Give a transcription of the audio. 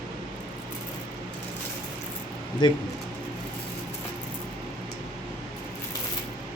দেখুন।